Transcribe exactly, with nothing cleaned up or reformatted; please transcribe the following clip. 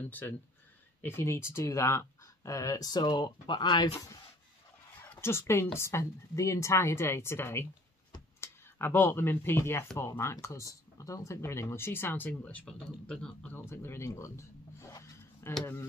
And if you need to do that. Uh, so, but I've just been spent the entire day today. I bought them in P D F format because I don't think they're in English. She sounds English, but I don't, they're not, I don't think they're in England. Um,